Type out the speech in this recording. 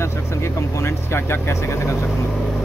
Construction के components क्या क्या, कैसे कैसे कंस्ट्रक्शन होती है।